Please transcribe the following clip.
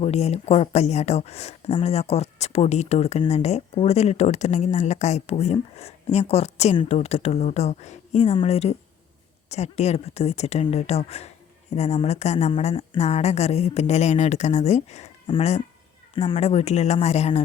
പൊടിയായാലും കുഴപ്പമില്ല കേട്ടോ. നമ്മളിതാ കുറച്ച് പൊടി ഇട്ട് കൊടുക്കുന്നുണ്ട്. കൂടുതൽ ഇട്ട് കൊടുത്തിട്ടുണ്ടെങ്കിൽ നല്ല കയ്പ്പ് വരും. ഞാൻ കുറച്ചേ ഇട്ട് കൊടുത്തിട്ടുള്ളൂ കേട്ടോ. ഇനി നമ്മളൊരു ചട്ടി അടുപ്പത്ത് വെച്ചിട്ടുണ്ട് കേട്ടോ. ഇതാ നമ്മൾ നമ്മുടെ നാടൻ കറിവേപ്പിന്റെ ഇലയാണ് എടുക്കുന്നത്. നമ്മൾ നമ്മുടെ വീട്ടിലുള്ള മരമാണ്.